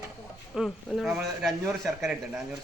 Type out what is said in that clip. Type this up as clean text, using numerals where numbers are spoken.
നമ്മൾ ഒരു 500 ശർക്കര എടുത്തിട്ടുണ്ട്. 500.